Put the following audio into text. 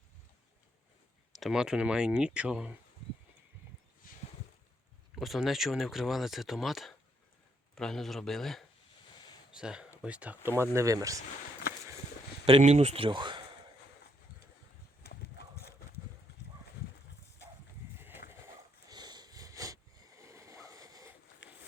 Томату немає нічого. Основне, що вони вкривали, це томат. Правильно зробили. Все, ось так. Томат не вимерз. При -3.